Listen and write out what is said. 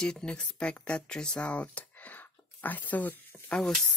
didn't expect that result. I thought I was